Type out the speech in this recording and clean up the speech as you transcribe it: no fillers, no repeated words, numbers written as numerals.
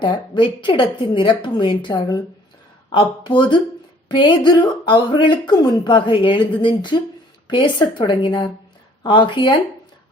வெற்றிடத்தை நிரப்ப முயன்றார்கள். அப்போது பேதுரு அவர்களுக்கு முன்பாக எழுந்து நின்று பேசத் தொடங்கினார். ஆகையால்